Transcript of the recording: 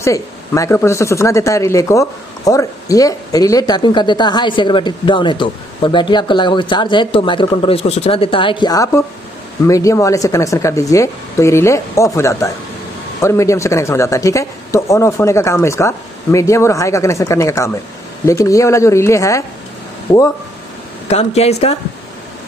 से micro processor सूचना देता है रिले को और ये रिले टैपिंग कर देता है हाई से अगर बैटरी डाउन है तो, और बैटरी आपका लगभग चार्ज है तो माइक्रो कंट्रोलर इसको सूचना देता है कि आप मीडियम वाले से कनेक्शन कर दीजिए, तो ये रिले ऑफ हो जाता है और मीडियम से कनेक्शन हो जाता है, ठीक है। तो ऑन ऑफ होने का काम है इसका, मीडियम और हाई का कनेक्शन करने का काम है। लेकिन ये वाला जो रिले है वो काम क्या है इसका?